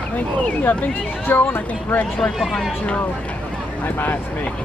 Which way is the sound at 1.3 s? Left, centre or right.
Left.